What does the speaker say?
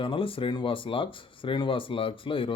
Channel Srinivas vlogs. Srinivas లాగ్స్లో ఈరోజు.